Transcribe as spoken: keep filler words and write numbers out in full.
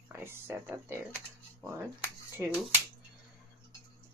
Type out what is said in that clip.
I set that there. One, two.